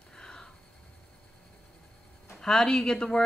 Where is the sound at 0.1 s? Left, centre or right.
Centre.